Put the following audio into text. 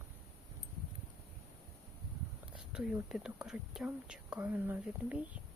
Стою під укриттям, чекаю на відбій.